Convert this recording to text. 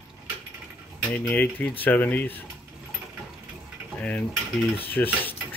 Made in the 1870s. And he's just